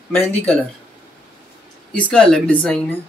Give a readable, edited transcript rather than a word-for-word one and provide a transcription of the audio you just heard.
Mehndi colour, इसका अलग design है।